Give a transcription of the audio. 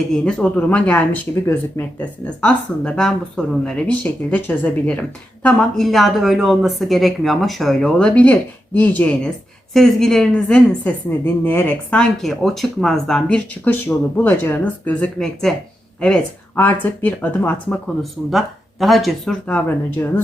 Dediğiniz o duruma gelmiş gibi gözükmektesiniz. Aslında ben bu sorunları bir şekilde çözebilirim. Tamam, illa da öyle olması gerekmiyor ama şöyle olabilir diyeceğiniz, sezgilerinizin sesini dinleyerek sanki o çıkmazdan bir çıkış yolu bulacağınız gözükmekte. Evet, artık bir adım atma konusunda daha cesur davranacağınız.